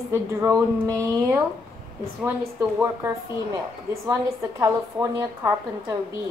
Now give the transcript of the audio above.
The drone male. This one is the worker female. This one is the California carpenter bee.